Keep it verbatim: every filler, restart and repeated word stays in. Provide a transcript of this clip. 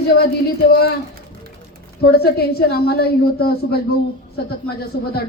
जेव्हा दिली तेव्हा थोडंसं टेन्शन आम्हालाही होतं. सुभाष भाऊ सतत माझ्यासोबत.